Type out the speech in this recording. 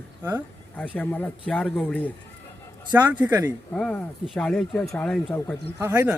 हा? अशा मला चार गवळी आहेत. चार ठिकाणी? हा, ती शाळेच्या शाळा आहे चौकातली. हा, आहे ना.